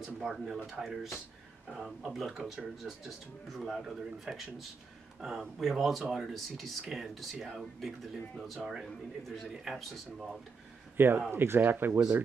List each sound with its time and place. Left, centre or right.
0.2 s speech: centre
11.0 s speech: right